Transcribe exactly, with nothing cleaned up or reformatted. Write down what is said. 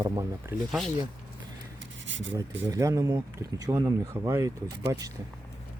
Нормально прилягає. Давайте заглянемо. Тут нічого нам не ховають, ось бачите.